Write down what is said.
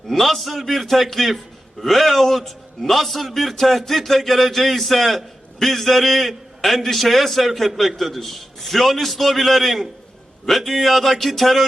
Nasıl bir teklif veyahut nasıl bir tehditle geleceği ise bizleri endişeye sevk etmektedir. Siyonist lobilerin ve dünyadaki terör